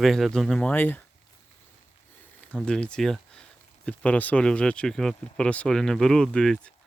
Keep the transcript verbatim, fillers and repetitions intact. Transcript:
Вигляду немає. А дивіться, я під парасолю вже чуть його під парасолю не беру, дивіться.